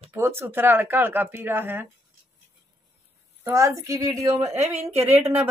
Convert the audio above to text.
बहुत सुथरा हल्का हल्का पीला है। तो आज की वीडियो में भी इनके रेट ना।